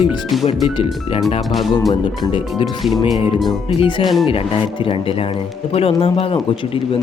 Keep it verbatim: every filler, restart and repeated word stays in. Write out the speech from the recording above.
Stuart little രണ്ടാം ഭാഗവും വന്നിട്ടുണ്ട്. ഇതൊരു സിനിമയായിരുന്നു. റിലീസാണെങ്കിൽ രണ്ടായിരത്തി രണ്ടിലാണ്. അതുപോലെ ഒന്നാം ഭാഗം കൊച്ചു ടി വി.